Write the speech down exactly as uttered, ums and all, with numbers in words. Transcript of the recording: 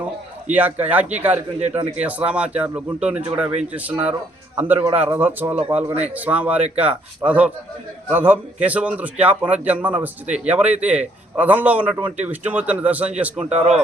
ఈ యొక్క యాజ్ఞ కార్యక్రమం చేయడానికి ఎస్ రామాచార్యులు గుంటూరు నుంచి కూడా వేయించిస్తున్నారు. అందరూ కూడా రథోత్సవంలో పాల్గొని స్వామివారి యొక్క రథో రథం కేశవం దృష్ట్యా పునర్జన్మ నవస్థితి. ఎవరైతే రథంలో ఉన్నటువంటి విష్ణుమూర్తిని దర్శనం చేసుకుంటారో.